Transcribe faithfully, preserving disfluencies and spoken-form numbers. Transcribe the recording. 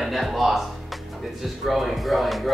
Net loss. It's just growing, growing, growing.